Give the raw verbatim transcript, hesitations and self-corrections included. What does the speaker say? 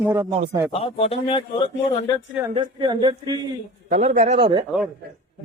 ಮೂರ್ ಅಂತ ನೋಡಿ ಸ್ನೇಹಿತರೆ. ಕಾಟನ್ ಮ್ಯಾಗ ನೂರಕ್ ಮೂರ್, hundred three, hundred three, hundred three. Colour ಬೇರೆ ಅದಾವ್ರಿ.